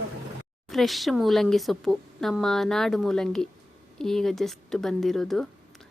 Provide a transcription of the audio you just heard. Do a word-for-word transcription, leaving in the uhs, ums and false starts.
Fresh ಮೂಲಂಗಿ ಸೊಪ್ಪು, ನಮ್ಮ ನಾಡು ಮೂಲಂಗಿ ಈಗ ಜಸ್ಟ್ ಬಂದಿರೋದು.